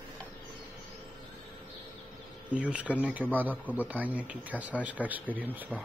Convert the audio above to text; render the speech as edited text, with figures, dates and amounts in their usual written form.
Use करने के बाद आपको बताएंगे कि कैसा इसका एक्सपीरियंस रहा।